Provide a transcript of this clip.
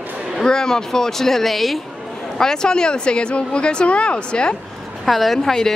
Room, unfortunately. All right, let's find the other singers. We'll go somewhere else, yeah? Helen, how you doing?